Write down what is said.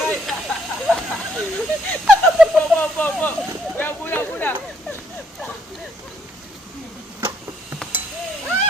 Po, po, po, po. Kuya, muna, muna.